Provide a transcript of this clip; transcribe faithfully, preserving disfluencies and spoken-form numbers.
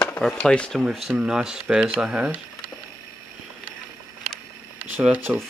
I replaced them with some nice spares I had. So that's all.